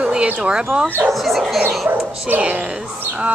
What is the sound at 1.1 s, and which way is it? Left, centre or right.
Speech, centre.